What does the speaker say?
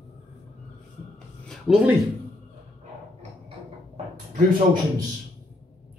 Lovely. Brut Oceans.